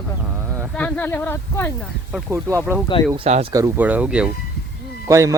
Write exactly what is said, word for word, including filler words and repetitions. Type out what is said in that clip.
હા. ચા ના લેવડાવો તો કોઈ ના. પણ ખોટું આપણે શું કાંઈ એવું સાહસ કરવું પડે, શું કેવું? કોઈ.